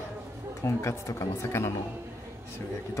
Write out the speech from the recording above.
とんかつとかの魚の塩焼き。